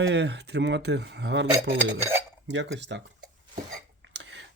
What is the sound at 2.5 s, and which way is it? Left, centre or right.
Speech, right.